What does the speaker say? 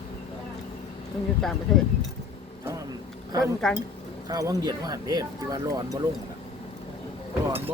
มันอยู่ต่างประเทศ เอา คนกัน ข้าววังเดียนว่าหันเด้ที่ว่าร้อนบ่ลงน่ะร้อนบ่